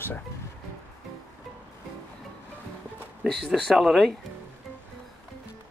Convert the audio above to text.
This is the celery.